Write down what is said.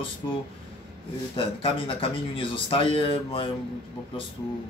Prostu ten kamień na kamieniu nie zostaje, mają po prostu.